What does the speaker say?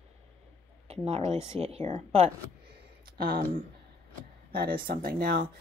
Cannot really see it here, but that is something. Now,